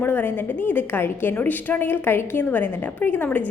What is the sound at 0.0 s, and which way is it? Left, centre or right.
A woman's voice, left.